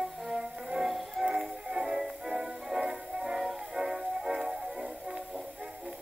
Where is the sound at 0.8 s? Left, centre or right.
Centre.